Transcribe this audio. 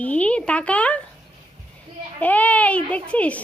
টাকা এই দেখছিস?